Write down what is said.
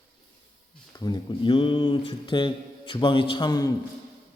부분이 있고, 이 주택 주방이 참.